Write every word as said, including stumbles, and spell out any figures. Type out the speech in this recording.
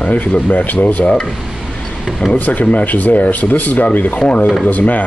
All right, if you look, match those up. And it looks like it matches there. So this has gotta be the corner that doesn't match.